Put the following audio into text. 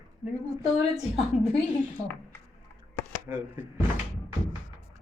আমি কুত্তা ধরেছি, হাত ধুইনি তো।